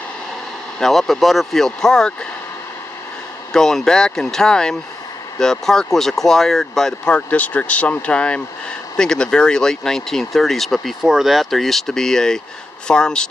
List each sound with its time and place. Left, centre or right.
0.7 s speech: centre
3.5 s speech: centre
7.2 s speech: centre